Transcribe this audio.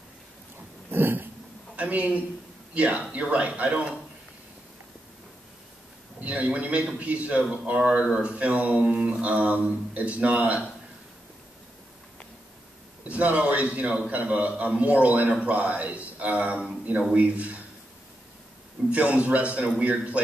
I mean, yeah, you're right. I don't, you know, when you make a piece of art or a film, it's not always, you know, kind of a moral enterprise. You know, films rest in a weird place.